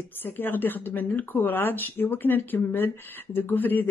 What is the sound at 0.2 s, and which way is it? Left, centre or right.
Speech, left.